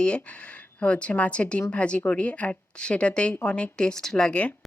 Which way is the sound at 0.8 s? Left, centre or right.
Centre.